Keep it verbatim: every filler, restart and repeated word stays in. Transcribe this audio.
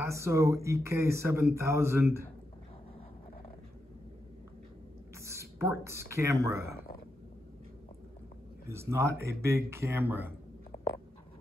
Akaso E K seven thousand sports camera. It is not a big camera.